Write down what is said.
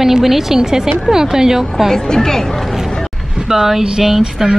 Bonitinho, que você sempre pergunta onde eu compro. Esse de quem? Bom, gente, estamos